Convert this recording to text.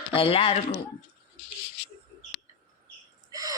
എല്ലാവർക്കും.